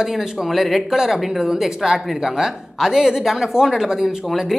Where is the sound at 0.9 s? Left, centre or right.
Centre.